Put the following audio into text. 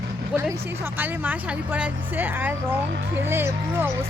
বলে সে সকালে মা শাড়ি পরা দিছে আর রং খেলে পুরো অবস্থা।